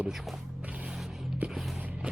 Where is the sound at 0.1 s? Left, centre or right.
Centre.